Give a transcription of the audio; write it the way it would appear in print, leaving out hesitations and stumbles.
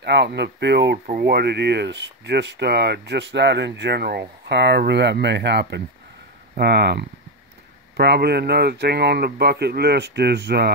out in the field for what it is. Just that in general, however that may happen. Probably another thing on the bucket list is